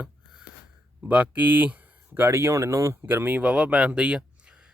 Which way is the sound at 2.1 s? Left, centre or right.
Right.